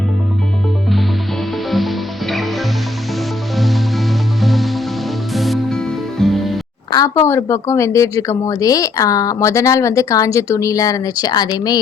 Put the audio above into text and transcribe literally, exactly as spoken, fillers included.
ஆப்பம் ஒரு பக்கம் வெந்துட்டு இருக்கும் போதே மொதல் நாள் வந்து காஞ்ச துணிலாம் இருந்துச்சு, அதையுமே.